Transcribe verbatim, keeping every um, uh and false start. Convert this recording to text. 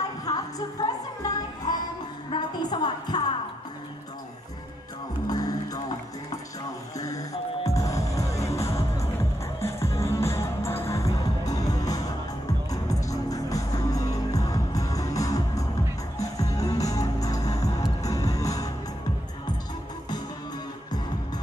Have to present night and ราตรีสวัสดิ์ค่ะ